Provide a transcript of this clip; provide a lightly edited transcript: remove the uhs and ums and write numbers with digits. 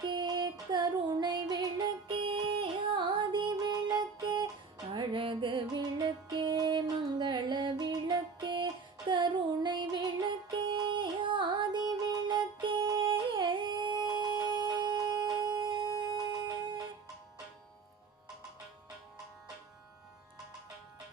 கருணை விளக்கே ஆதி விளக்கே அழகு விளக்கே மங்கள விளக்கே கருணை விளக்கே ஆதி விளக்கே.